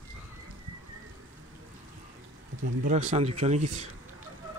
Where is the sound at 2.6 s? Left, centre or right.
Right.